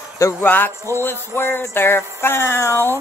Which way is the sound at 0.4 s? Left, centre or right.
Left.